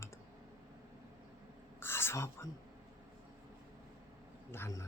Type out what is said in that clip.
가슴 아픈 낱낱.